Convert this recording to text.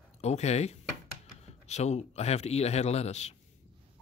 Okay. So I have to eat a head of lettuce.